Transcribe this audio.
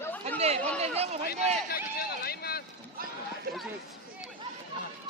반대 반대 세영아 반대.